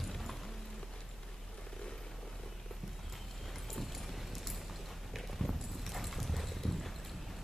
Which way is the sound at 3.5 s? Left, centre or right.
Centre.